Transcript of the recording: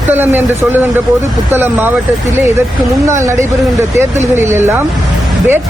புத்தளம் என்று சொல்லுகின்ற போது புத்தளம் மாவட்டத்திலே இதற்கு முன்னால் நடைபெறுகின்ற தேர்தல்களில் எல்லாம்